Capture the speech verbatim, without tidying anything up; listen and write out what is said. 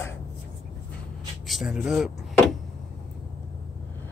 Stand it up.